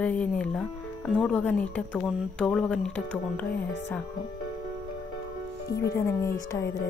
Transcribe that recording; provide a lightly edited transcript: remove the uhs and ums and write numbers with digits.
ಏನಿಲ್ಲ, ನೋಡುವಾಗ ನೀಟಾಗಿ ತೊಗೊಳ್ಳುವಾಗ ನೀಟಾಗಿ ತೊಗೊಂಡ್ರೆ ಸಾಕು. ಈ ವಿಡಿಯೋ ನಿಮಗೆ ಇಷ್ಟ ಆಗಿದರೆ.